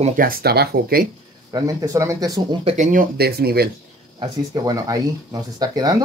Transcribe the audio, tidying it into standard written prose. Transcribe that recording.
Como que hasta abajo, ¿ok? Realmente solamente es un pequeño desnivel. Así es que bueno, ahí nos está quedando.